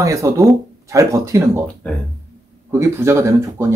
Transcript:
상황에서도 잘 버티는 것. 네. 그게 부자가 되는 조건이.